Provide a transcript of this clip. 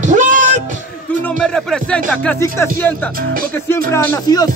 What? Tú no me representas, Classic te sienta, porque siempre has nacido.